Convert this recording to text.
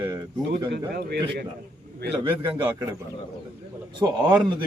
ದೂದ್ಗಂಗಾ, ಕೃಷ್ಣ. ಇಲ್ಲ, ವೇದಗಂಗಾ ಆ ಕಡೆ ಬಂದ. ಸೊ ಆರು ನದಿ.